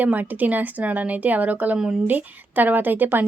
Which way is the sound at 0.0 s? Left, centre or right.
Right.